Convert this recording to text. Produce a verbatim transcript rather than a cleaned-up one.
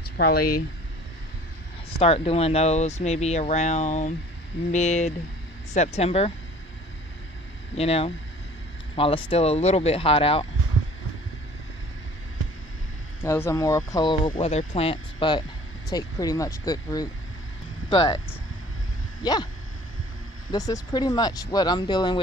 Probably start doing those maybe around mid-September, you know, while it's still a little bit hot out. Those are more cold weather plants, but take pretty much good root. But yeah, this is pretty much what I'm dealing with.